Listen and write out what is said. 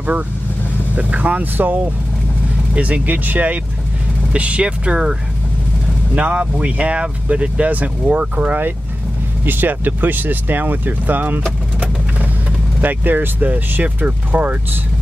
The console is in good shape. The shifter knob we have, but it doesn't work right. You still have to push this down with your thumb. Back there's the shifter parts.